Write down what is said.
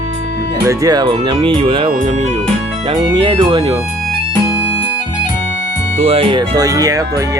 เลยเชื่อผมยังมีอยู่นะครับผมยังมีอยู่ ยังมีให้ดูกันอยู่ ตัวเฮียครับตัวเฮีย